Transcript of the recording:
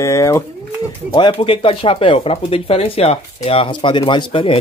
Olha por que que tá de chapéu, pra poder diferenciar. É a raspadeira mais experiente.